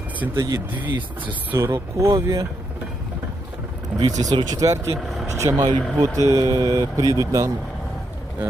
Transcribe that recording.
Сінтаї 240, 244 ще мають бути, приїдуть нам.